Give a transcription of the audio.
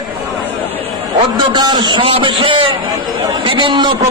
অধ্যকার সমাবেশে বিভিন্ন।